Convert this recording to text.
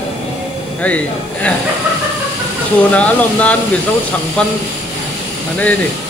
Hei chhunah a lawm nan Mizo chhangban an ei a ni.